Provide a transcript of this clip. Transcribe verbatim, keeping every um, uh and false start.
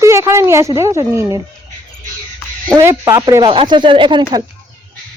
তুই এখানে নিয়ে আসি, দেখেছো? নিয়ে নে। ওরে বাপরে বাপ। আচ্ছা আচ্ছা, এখানে খেল।